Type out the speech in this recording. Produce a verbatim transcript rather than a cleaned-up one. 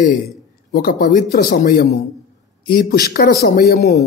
ఒక పవిత్ర సమయము. ఈ పుష్కర సమయము.